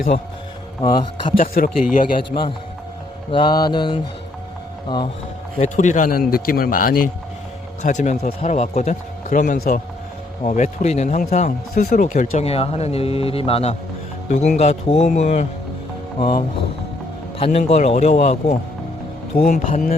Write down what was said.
그래서 갑작스럽게 이야기하지만 나는 외톨이라는 느낌을 많이 가지면서 살아왔거든. 그러면서 외톨이는 항상 스스로 결정해야 하는 일이 많아. 누군가 도움을 받는 걸 어려워하고 도움 받는